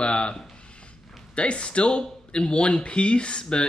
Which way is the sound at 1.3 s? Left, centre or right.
Left.